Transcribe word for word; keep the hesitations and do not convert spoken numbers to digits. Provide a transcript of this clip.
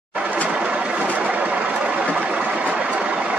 (no speech)